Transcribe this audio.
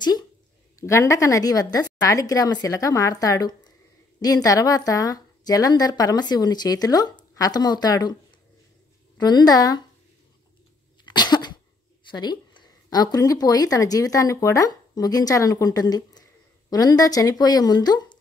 గండక నది వద్ద శాలిగ్రామ శిలగా మారతాడు. దీని తర్వాత జలంధర్ పరమశివుని చేతిలో హతమవుతాడు. వృంద కృంగిపోయి తన జీవితాన్ని కూడా ముగించాలనుకుంటుంది. వృంద చనిపోయే ముందు